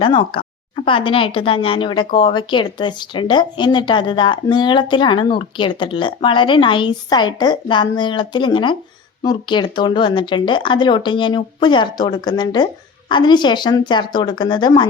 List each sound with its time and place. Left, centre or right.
0.0 s speech: centre